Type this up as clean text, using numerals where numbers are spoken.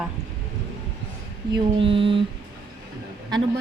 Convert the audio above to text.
Yung ano ba?